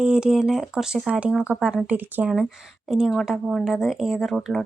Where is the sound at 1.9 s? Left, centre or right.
Right.